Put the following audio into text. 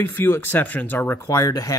Few exceptions are required to have.